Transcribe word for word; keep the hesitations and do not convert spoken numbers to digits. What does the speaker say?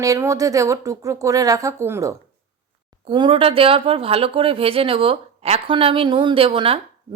এর মধ্যে দেব টুকরো করে রাখা কুমড়ো। কুমড়োটা দেওয়ার পর ভালো করে ভেজে নেব। এখন আমি নুন দেব না।